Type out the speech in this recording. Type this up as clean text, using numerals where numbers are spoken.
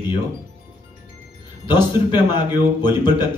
दियो। 10 रुपियाँ माग्यो, भोलिपल्ट।